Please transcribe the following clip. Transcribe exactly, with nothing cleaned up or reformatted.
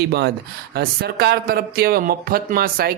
બંધ. સરકાર તરફથી હવે મફતમાં સાયકલ.